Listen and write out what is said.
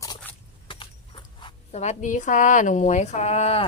สวัสดีค่ะน้องหมวยค่ะ